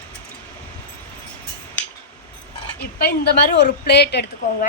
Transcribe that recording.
இப்போ இந்த மாதிரி ஒரு பிளேட் எடுத்துக்கோங்க.